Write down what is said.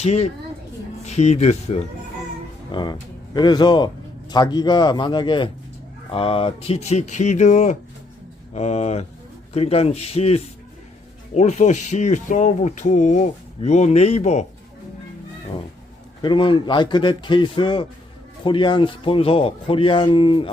Kids. 그래서 자기가 만약에 teach kid, 그러니까 she also she serve to your neighbor. 그러면 like that case, Korean sponsor, Korean.